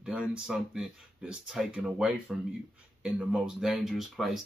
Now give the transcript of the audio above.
Done something that's taken away from you. And the most dangerous place.